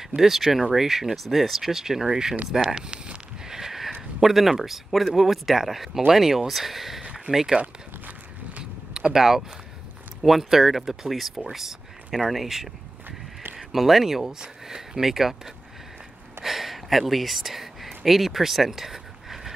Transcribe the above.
This generation is this, this generation's that. What are the numbers? What's data? Millennials make up about 1/3 of the police force in our nation. Millennials make up at least 80%